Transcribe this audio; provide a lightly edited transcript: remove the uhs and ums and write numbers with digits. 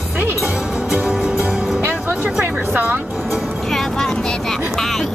See. And what's your favorite song? Trouble on the Ice.